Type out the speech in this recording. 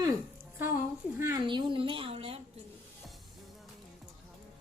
เข้า5 นิ้วนี่ไม่เอาแล้วตัวนี้